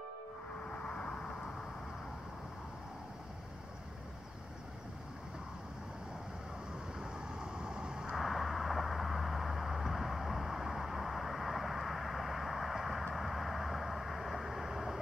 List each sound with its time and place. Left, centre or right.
0.7 s vehicle: centre
7.0 s vehicle: centre
8.2 s vehicle: centre